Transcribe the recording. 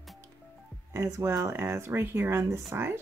as well as right here on this side.